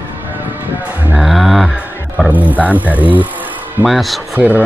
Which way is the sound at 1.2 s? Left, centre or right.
Centre.